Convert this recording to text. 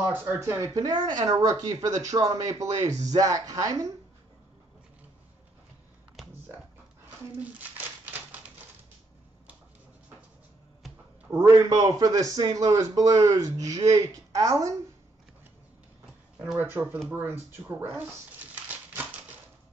Hawks, Artemi Panarin, and a rookie for the Toronto Maple Leafs, Zach Hyman. Zach Hyman. Rainbow for the St. Louis Blues, Jake Allen. And a retro for the Bruins, Tuukka Rask.